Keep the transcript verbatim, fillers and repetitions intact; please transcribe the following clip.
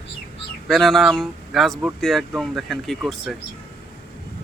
Banana আম গাছ ভর্তি একদম, দেখেন কি করছে।